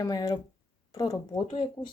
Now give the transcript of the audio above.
Про роботу якусь.